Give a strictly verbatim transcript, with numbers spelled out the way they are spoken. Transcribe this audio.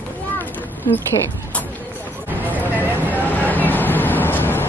Yeah. Okay.